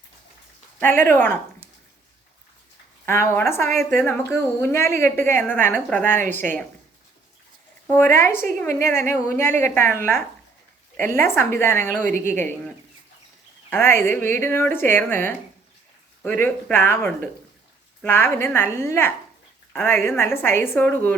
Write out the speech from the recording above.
നല്ലൊരു ഓണം. ആ ഓണ സമയത്ത് നമുക്ക് ഊഞ്ഞാൽ കെട്ടുക എന്നതാണ് പ്രധാന വിഷയം. ഒരാഴ്ചയ്ക്ക് മുന്നേ തന്നെ ഊഞ്ഞാൽ കെട്ടാനുള്ള എല്ലാ സംവിധാനങ്ങളും ഒരുക്കി കഴിഞ്ഞു. അതായത് വീടിനോട് ചേർന്ന് ഒരു പ്ലാവുണ്ട്. പ്ലാവിന് നല്ല, അതായത് നല്ല സൈസോട് കൂടി.